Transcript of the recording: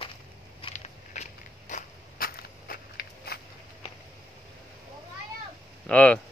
Ờ.